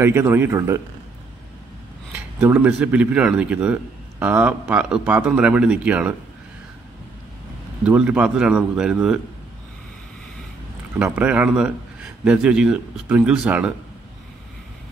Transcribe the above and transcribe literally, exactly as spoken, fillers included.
കഴിക്കാൻ തുടങ്ങിയിട്ടുണ്ട്. ഇത് നമ്മുടെ മെസ്സിലെ ഫിലിപ്പിനാണ് നിൽക്കുന്നത്. ആ പാത്രം തരാൻ വേണ്ടി നിൽക്കുകയാണ്. ഇതുപോലൊരു പാത്രത്തിലാണ് നമുക്ക് തരുന്നത്. അപ്പുറേ കാണുന്ന നേരത്തെ വെച്ചിരിക്കുന്ന സ്പ്രിങ്കിൾസാണ്.